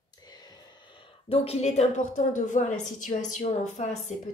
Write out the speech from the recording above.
Donc il est important de voir la situation en face et